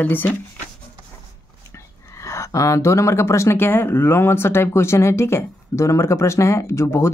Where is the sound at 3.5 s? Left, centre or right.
Left.